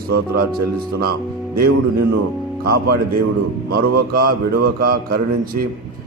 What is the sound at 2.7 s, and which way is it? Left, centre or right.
A man's voice, right.